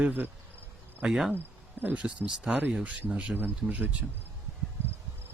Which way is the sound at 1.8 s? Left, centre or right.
Right.